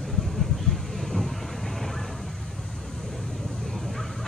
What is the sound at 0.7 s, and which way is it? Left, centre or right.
Vehicle, centre.